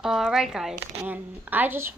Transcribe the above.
Alright guys, and I just